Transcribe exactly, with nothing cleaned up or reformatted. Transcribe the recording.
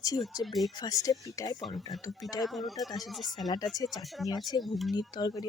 হচ্ছে ব্রেকফাস্টে পিটাই পরোটা। তো পিটাই পরোটা, তার সাথে স্যালাড আছে, চাটনি আছে, ঘুগনির তরকারি।